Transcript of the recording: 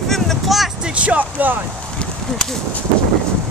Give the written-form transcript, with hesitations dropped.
Him the plastic shotgun.